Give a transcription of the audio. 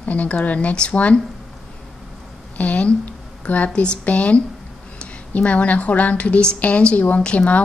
And then go to the next one and grab this band. You might want to hold on to this end so you won't come out.